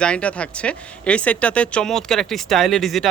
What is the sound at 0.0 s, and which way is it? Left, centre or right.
Speech, centre.